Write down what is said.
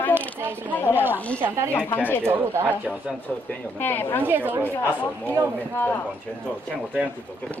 你想到你用螃蟹走路的，脚上侧边有没有？哎，螃蟹走路就好。手摸后面，人往前走，像我这样子走就。